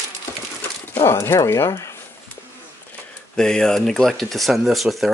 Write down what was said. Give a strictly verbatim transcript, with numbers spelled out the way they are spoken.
Oh, and here we are. They uh, neglected to send this with their